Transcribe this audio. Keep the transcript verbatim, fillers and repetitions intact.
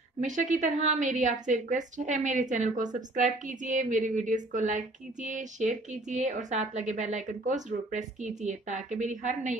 हमेशा की तरह मेरी आपसे रिक्वेस्ट है, मेरे चैनल को सब्सक्राइब कीजिए, मेरी वीडियोस को लाइक कीजिए, शेयर कीजिए और साथ लगे बेल आइकन को ज़रूर प्रेस कीजिए ताकि मेरी हर नई।